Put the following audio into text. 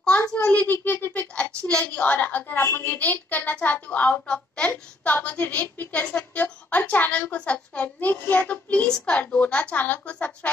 कौन सी वाली recreated pick अच्छी लगी, और अगर आप मुझे रेट करना चाहते हो आउट ऑफ 10 तो आप मुझे रेट भी कर सकते हो। और चैनल को सब्सक्राइब नहीं किया तो प्लीज कर दो ना चैनल को सब्सक्राइब।